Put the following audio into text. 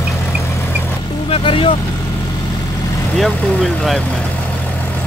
2 में करियो, ये अब 2 व्हील ड्राइव में है।